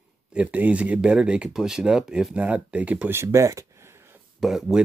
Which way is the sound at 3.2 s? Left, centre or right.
Right.